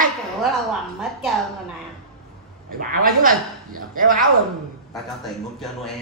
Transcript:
Cửa là quằn hết trơn rồi nè. Mày bà qua xuống đây. Kéo áo lên. Ta cho tiền con chơi Noel.